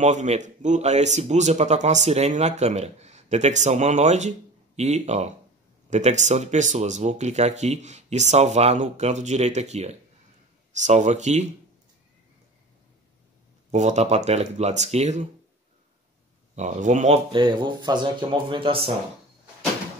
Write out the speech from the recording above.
Movimento. Esse buzzer é para tocar uma sirene na câmera. Detecção humanoide e, ó, detecção de pessoas. Vou clicar aqui e salvar no canto direito aqui, ó. Salvo aqui. Vou voltar para a tela aqui do lado esquerdo. Ó, eu vou fazer aqui a movimentação.